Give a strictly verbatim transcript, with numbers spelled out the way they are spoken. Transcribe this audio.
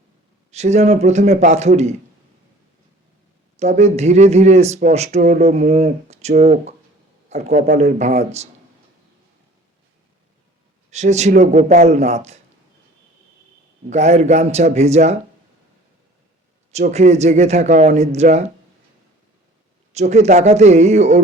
সে যেন প্রথমে পাথরই, তবে ধীরে ধীরে স্পষ্ট হলো মুখ, চোখ আর কপালের ভাঁজ। সে ছিল গোপালনাথ। গায়ের গামছা ভেজা, চোখে জেগে থাকা অনিদ্রা। চোখে তাকাতেই।